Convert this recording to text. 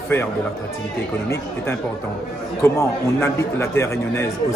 Faire de l'attractivité économique est important. Comment on habite la terre réunionnaise.